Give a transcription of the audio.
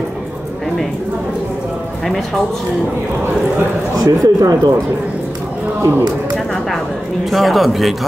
还没超支。学费大概多少钱？一年？加拿大的名校。加拿大很便宜，他。